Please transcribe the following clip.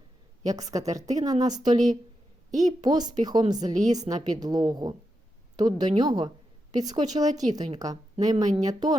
як скатертина на столі, і поспіхом зліз на підлогу. Тут до нього підскочила тітонька, наймення.